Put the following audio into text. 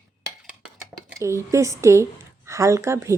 এই পেস্টে হালকা।